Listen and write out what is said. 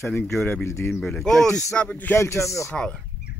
Senin görebildiğin böyle. Qoysa bir düşüncəm yox abi.